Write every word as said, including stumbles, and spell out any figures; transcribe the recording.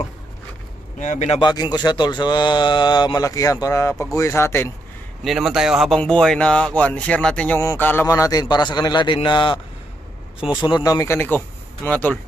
Nga binabaging ko siya, tol, sa malakihan para pag-uwi sa atin. Hindi naman tayo habang buhay na kuan, share natin yung kaalaman natin para sa kanila din na sumusunod na mekaniko, mga tol.